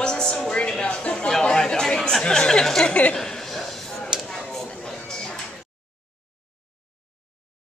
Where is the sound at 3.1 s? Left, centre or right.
Centre.